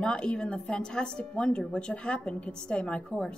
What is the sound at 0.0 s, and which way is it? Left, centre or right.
A woman's voice, left.